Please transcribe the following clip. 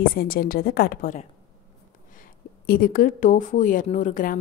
செஞ்சேன்றதை காட்ட போகிறேன். இதுக்கு டோஃபு 200 கிராம்.